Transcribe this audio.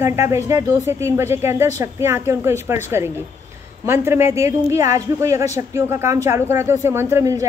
घंटा भेजना है, 2 से 3 बजे के अंदर शक्तियाँ आके उनको स्पर्श करेंगी। मंत्र मैं दे दूंगी। आज भी कोई अगर शक्तियों का काम चालू करा तो उसे मंत्र मिल जाए।